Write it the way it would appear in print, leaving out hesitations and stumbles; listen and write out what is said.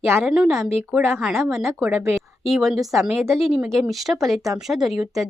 ಯಾರನ್ನು ನಂಬಿ ಕೂಡ ಹಣವನ್ನು ಕೊಡಬೇಡಿ. ಈ ಒಂದು ಸಮಯದಲ್ಲಿ ನಿಮಗೆ ಮಿಶ್ರ ಫಲಿತಾಂಶ ದೊರೆಯುತ್ತದೆ.